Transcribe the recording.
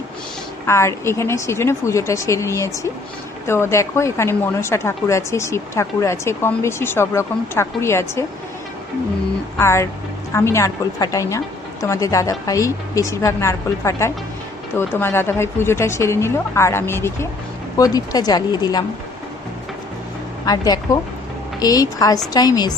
আর এখানে সেজন্য পুজোটা সেরে নিয়েছি। তো দেখো এখানে মনসা ঠাকুর আছে, শিব ঠাকুর আছে, কম বেশি সব রকম ঠাকুরই আছে। আর আমি নারকোল ফাটাই না, তোমাদের দাদাভাই বেশিরভাগ নারকোল ফাটায়। তো তোমার দাদাভাই পুজোটা সেরে নিল, আর আমি এদিকে প্রদীপটা জ্বালিয়ে দিলাম। আর দেখো এই ফার্স্ট টাইম।